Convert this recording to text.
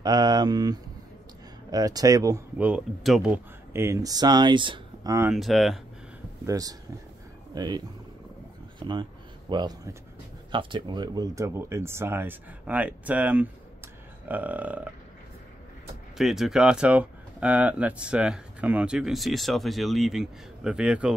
Table will double in size, and there's a, can I, well, it have to, will double in size. Right, Fiat Ducato, let's come on. You can see yourself as you're leaving the vehicle.